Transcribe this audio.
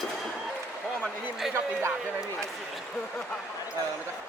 เพราะว่ามันไอ้นี่มันไม่ชอบตีดาบใช่ไหมพี่ เออมันจะ